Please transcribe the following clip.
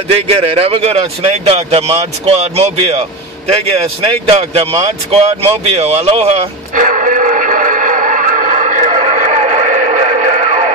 Take care. Have a good one. Snake Doctor, Mod Squad Mobile. Take care. Snake Doctor, Mod Squad Mobile. Aloha.